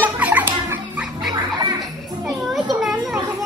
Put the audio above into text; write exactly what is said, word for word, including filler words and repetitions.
โอ้ยกินน้ำหน่อยค่ะ